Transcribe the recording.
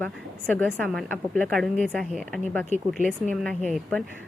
सगळं सामान आपापलं काढून घ्यायचं आहे आणि बाकी कुठलेच नियम नाही आहेत. पण.